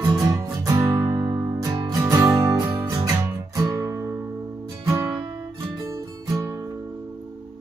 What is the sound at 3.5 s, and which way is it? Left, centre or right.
Guitar, right.